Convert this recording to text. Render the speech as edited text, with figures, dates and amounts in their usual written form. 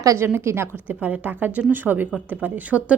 টাকার জন্য কি না করতে পারে, টাকার জন্য সবই করতে পারে। 70।